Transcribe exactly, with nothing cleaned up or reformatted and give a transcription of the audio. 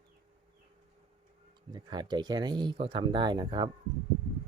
จะขาดใจแค่ไหนก็ทำได้นะครับ